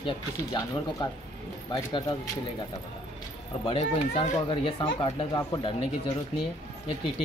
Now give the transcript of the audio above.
या किसी जानवर को बाइट करता है तो उसके लिए घातक होता है। और बड़े को इंसान को अगर ये सांप काट ले तो आपको डरने की ज़रूरत नहीं है। ये टीटी।